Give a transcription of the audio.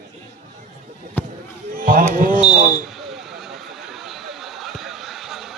Powerful shot.